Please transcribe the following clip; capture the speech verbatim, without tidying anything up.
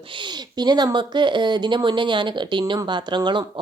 പിന്നെ നമുക്ക് ഇതിന് മുന്നേ ഞാൻ ടിന്നും പാത്രങ്ങളും.